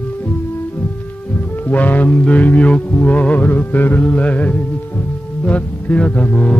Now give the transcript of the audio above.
Quando il mio cuore per lei batte ad amore.